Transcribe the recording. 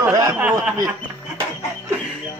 É morto mesmo.